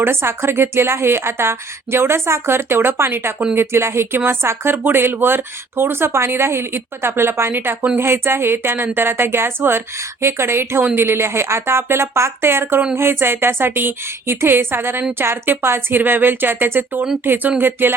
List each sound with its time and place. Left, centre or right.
0.0 s speech: right